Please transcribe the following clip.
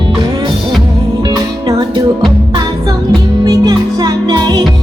นอนดูโอปป้าส่งยิ้มให้กันฉากไหน